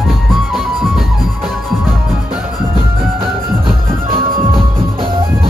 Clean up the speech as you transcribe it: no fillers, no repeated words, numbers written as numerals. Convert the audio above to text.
(no speech)